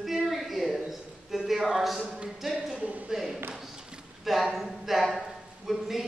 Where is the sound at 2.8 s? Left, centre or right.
Right.